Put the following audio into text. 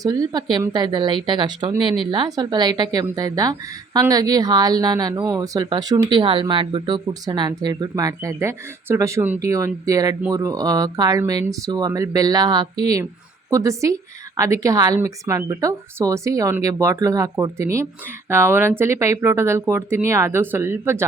ಸ್ವಲ್ಪ ಕೆಮ್ತಾ ಇದ್ದ ಲೈಟಾಗಿ, ಅಷ್ಟೊಂದೇನಿಲ್ಲ, ಸ್ವಲ್ಪ ಲೈಟಾಗಿ ಕೆಮ್ತಾ ಇದ್ದ. ಹಾಗಾಗಿ ಹಾಲನ್ನ ನಾನು ಸ್ವಲ್ಪ ಶುಂಠಿ ಹಾಲು ಮಾಡಿಬಿಟ್ಟು ಕುಡ್ಸೋಣ ಅಂತ ಹೇಳ್ಬಿಟ್ಟು ಮಾಡ್ತಾಯಿದ್ದೆ. ಸ್ವಲ್ಪ ಶುಂಠಿ, ಒಂದು 2-3 ಕಾಳು ಮೆಣಸು, ಆಮೇಲೆ ಬೆಲ್ಲ ಹಾಕಿ ಕುದಿಸಿ ಅದಕ್ಕೆ ಹಾಲು ಮಿಕ್ಸ್ ಮಾಡಿಬಿಟ್ಟು ಸೋಸಿ ಅವನಿಗೆ ಬಾಟ್ಲಿಗೆ ಹಾಕ್ಕೊಡ್ತೀನಿ. ಒಂದೊಂದ್ಸಲಿ ಪೈಪ್ ಲೋಟದಲ್ಲಿ ಕೊಡ್ತೀನಿ, ಅದು ಸ್ವಲ್ಪ.